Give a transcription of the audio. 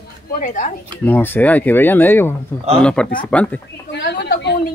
Por edad. No sé, hay que vean ellos, son los participantes. Un adulto con un niño.